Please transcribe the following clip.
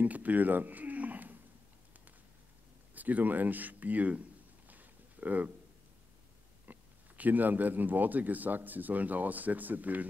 Denkbilder. Es geht um ein Spiel. Kindern werden Worte gesagt, sie sollen daraus Sätze bilden.